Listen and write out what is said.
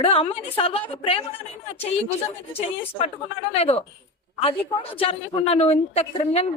అమ్మాయిని సరదాగా ప్రేమగానైనా చెయ్యి భుజం మీద చెయ్యేసి పట్టుకున్నాడో లేదో, అది కూడా జరగకుండా నువ్వు ఇంత క్రిమినల్.